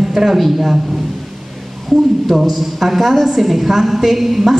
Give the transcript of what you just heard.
Nuestra vida. Juntos, a cada semejante más.